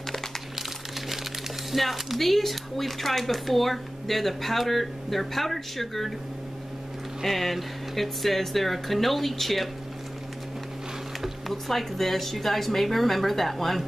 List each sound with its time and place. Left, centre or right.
0.6 s crumpling: centre
1.7 s speech: centre
7.2 s speech: centre
11.1 s a sound: centre
11.5 s speech: centre